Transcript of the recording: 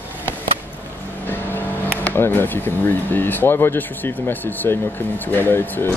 I don't even know if you can read these. Why have I just received a message saying you're coming to LA to...